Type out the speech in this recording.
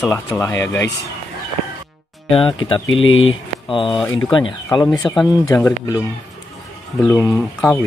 Celah-celah ya guys. Ya, kita pilih indukannya. Kalau misalkan jangkrik belum kawin.